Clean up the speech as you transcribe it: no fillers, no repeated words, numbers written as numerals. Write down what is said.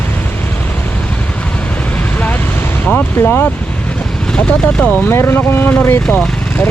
Flat. Ah, flat. Ito. Meron akong ano rito.